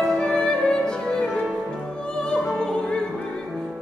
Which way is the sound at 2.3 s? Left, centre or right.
Centre.